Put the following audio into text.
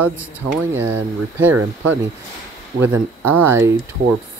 Towing and Repair in Putney with an eye toward